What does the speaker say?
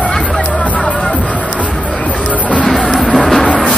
(no speech)